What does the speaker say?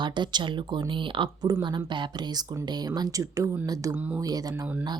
Water చల్లుకొని అప్పుడు మనం పేపర్ వేసుకుంటే మన చుట్టూ ఉన్న దుమ్ము ఏదన్నా ఉన్నా.